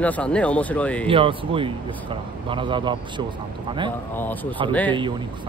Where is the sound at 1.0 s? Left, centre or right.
Centre.